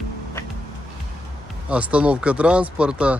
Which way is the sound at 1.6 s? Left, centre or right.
Centre.